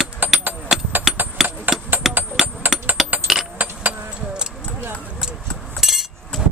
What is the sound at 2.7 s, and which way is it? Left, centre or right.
Coin, centre.